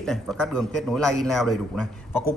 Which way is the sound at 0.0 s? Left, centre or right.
Centre.